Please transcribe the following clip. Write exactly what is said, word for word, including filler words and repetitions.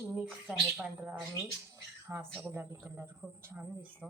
Mix आहे पांढरा आणि हा असा गुलाबी कलर खूप छान दिसतो.